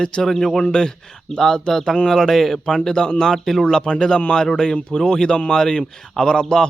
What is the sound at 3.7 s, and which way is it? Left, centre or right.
Speech, centre.